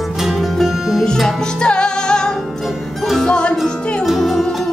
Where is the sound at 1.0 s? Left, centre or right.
Centre.